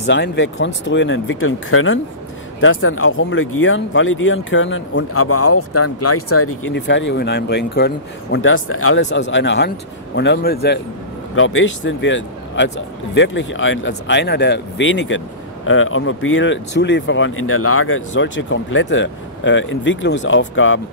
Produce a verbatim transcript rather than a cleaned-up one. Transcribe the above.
Designwerk konstruieren, entwickeln können, das dann auch homologieren, validieren können und aber auch dann gleichzeitig in die Fertigung hineinbringen können und das alles aus einer Hand. Und damit, glaube ich, sind wir als wirklich ein, als einer der wenigen äh, Automobilzulieferern in der Lage, solche komplette äh, Entwicklungsaufgaben.